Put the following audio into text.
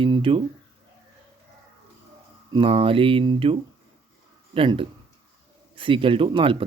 Into 4 into 2 is equal to 40.